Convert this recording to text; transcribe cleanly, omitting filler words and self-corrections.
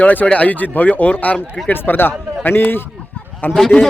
देवळाचीवाडी आयोजित भव्य over arm cricket स्पर्धा आणि आमच्या इथे.